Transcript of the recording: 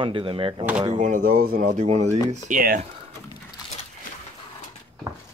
Want to do the American flag. Do one of those, and I'll do one of these. Yeah.